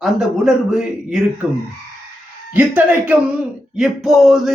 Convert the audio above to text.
அந்த உணர்வு இருக்கும். இத்தனைக்கும் இப்போது.